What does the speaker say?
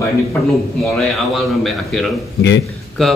Ini penuh mulai awal sampai akhir. Nggih. Ke.